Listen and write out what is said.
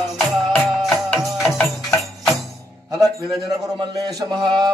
Alakh Niranjana Guru Mallesha Maha.